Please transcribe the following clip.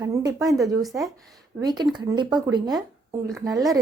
கண்டிப்பாக இந்த ஜூஸை வீக்கெண்ட் கண்டிப்பாக குடிங்க, உங்களுக்கு நல்ல.